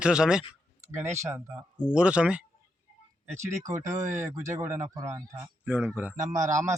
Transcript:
ಹೆಸರು ಸ್ವಾಮಿ? ಗಣೇಶ ಅಂತ. ಊರು ಸ್ವಾಮಿ? HD ಕೋಟೆ, ಗುಜೇಗೌಡನಪುರ ಅಂತ. ದೇವನಪುರ. ನಮ್ಮ ರಾಮ.